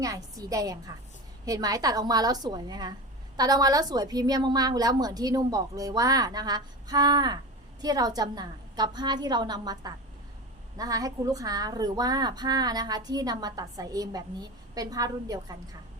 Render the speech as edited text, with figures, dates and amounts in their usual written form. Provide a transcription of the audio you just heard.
ไงสีแดงค่ะ เห็นไหมตัดออกมาแล้วสวยไหมคะตัดออกมาแล้วสวยพรีเมียมมากๆแล้วเหมือนที่นุ่มบอกเลยว่านะคะ ผ้าที่เราจำหน่ายกับผ้าที่เรานำมาตัด นะคะ ให้คุณลูกค้าหรือว่าผ้านะคะที่นำมาตัดใส่เองแบบนี้เป็นผ้ารุ่นเดียวกันค่ะ